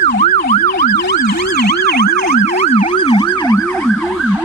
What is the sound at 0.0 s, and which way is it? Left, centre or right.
Emergency vehicle, centre.